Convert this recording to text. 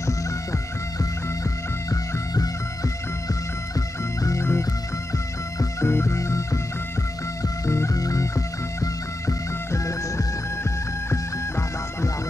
(no speech)